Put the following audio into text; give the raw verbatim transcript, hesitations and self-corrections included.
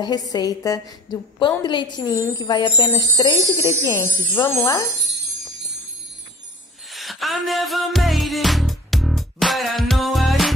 Receita de um pão de leite ninho que vai apenas três ingredientes. Vamos lá? I never made it, but I know what it